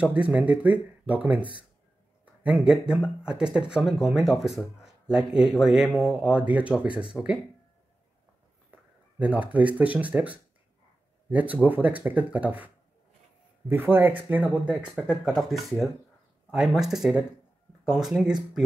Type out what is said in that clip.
Of these mandatory documents and get them attested from a government officer like your AMO or DH offices. Okay. Then after registration steps, let's go for the expected cutoff. Before I explain about the expected cutoff this year, I must say that counseling is